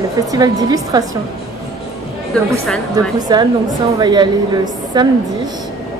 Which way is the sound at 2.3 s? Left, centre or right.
Centre.